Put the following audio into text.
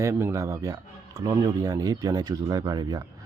မင်္ဂလာပါဗျ။ကလောမြို့လေးကနေပြန်လည်ကြိုဆိုလိုက်ပါတယ်ဗျ။